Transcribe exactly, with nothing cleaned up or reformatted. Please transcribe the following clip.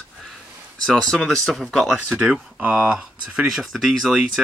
So some of the stuff I've got left to do are to finish off the diesel heater.